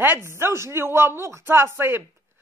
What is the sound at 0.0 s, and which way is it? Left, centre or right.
A man's voice, right.